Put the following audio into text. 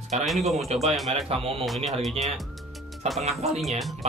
Sekarang ini gue mau coba yang merek Samono. Ini harganya setengah kalinya,